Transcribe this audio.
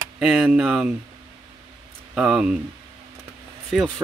And feel free.